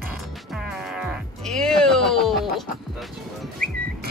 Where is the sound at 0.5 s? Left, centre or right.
Centre.